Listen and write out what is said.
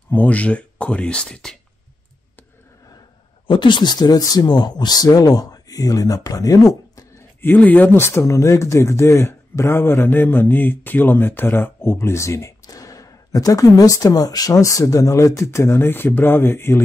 Može koristiti. Otišli ste recimo u selo ili na planinu ili jednostavno negde gde bravara nema ni kilometara u blizini. Na takvim mestama šanse da naletite na neke brave ili